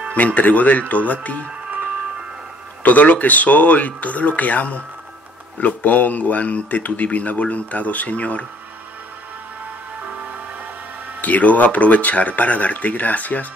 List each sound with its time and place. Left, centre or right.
0.1 s speech: left
2.8 s speech: left
11.1 s speech: left